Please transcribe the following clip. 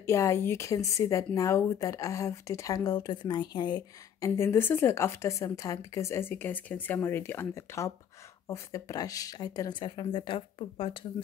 Yeah, you can see that now that I have detangled with my hair. And then this is like after some time, because as you guys can see, I'm already on the top of the brush. I didn't start from the top bottom.